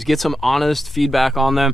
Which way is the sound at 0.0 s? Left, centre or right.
Centre.